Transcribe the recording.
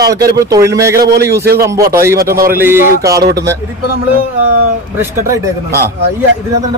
ആൾക്കാർ ഇപ്പൊ തൊഴിൽ മേഖല പോലെ യൂസ് ചെയ്യുന്ന സംഭവം കേട്ടോ ഈ മറ്റെന്താ പറയുക ഈ കാട് വെട്ടുന്നത്. ഇതിപ്പോ നമ്മള് ബ്രഷ് കട്ടർ ഇട്ടേക്കുന്നത്. ഇതിനകത്ത് തന്നെ.